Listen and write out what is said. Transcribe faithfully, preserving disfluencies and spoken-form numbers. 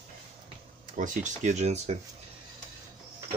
Классические джинсы.